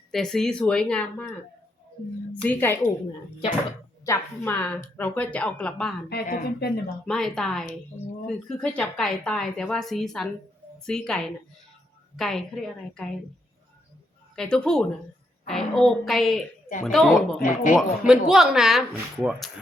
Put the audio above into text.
แต่สีสวยงามมาก สีไก่อกนะจับมาเราก็จะเอากลับบ้าน ไก่ตัวเป็นๆเนี่ยบอก ไม่ตาย โอ้ คือเขาจับไก่ตาย แต่ว่าสีสันสีไก่น่ะ ไก่เขาเรียกอะไรไก่ ไก่ตัวผู้น่ะ ไก่โอกไก่ เหมือน โต้งบอก เหมือนกลัว เหมือนกวางนะ มันกลัว